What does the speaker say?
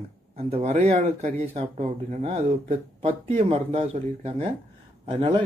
அந்த வரையாடு கறியை சாப்பிட்டோம் அப்படின்னா அது ஒரு பத்திய மருந்தாக சொல்லியிருக்காங்க. அதனால்.